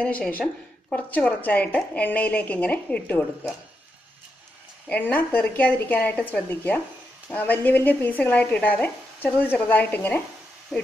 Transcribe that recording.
അതിനുശേഷം കുറച്ച് കുറച്ചായിട്ട് എണ്ണയിലേക്ക് ഇങ്ങനെ ഇട്ട് കൊടുക്കുക. എണ്ണ തെറിക്കാതിരിക്കാനായിട്ട് ശ്രദ്ധിക്കുക. വലിയ വലിയ പീസുകളായിട്ട് ഇടാതെ ചെറുത് ചെറുതായിട്ടിങ്ങനെ.